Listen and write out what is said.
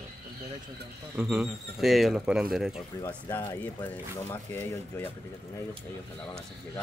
Por derechos de autor. Sí, ellos los ponen derecho. Por privacidad ahí, pues no más que ellos, yo ya platiqué con ellos, ellos me la van a hacer llegar.